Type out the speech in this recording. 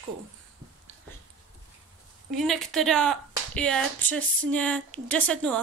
Jinak teda je přesně 10.03.